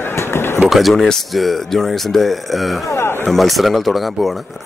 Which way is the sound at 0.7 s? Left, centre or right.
Centre.